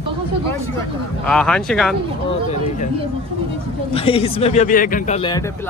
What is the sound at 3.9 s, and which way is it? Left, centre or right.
Speech, centre.